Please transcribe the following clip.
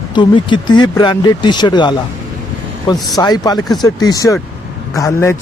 तुम्ही कितीही branded T shirt घाला, पण साई पालखीचं टी शर्ट घालण्याची.